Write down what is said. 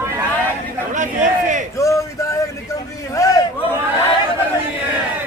जो विधायक निकम्मी है।